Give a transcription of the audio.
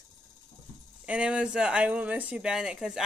And it was I Won't Miss You Bandit, because